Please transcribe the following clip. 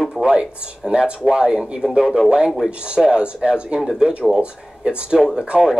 Rights, and that's why, and even though their language says as individuals, it's still the coloring.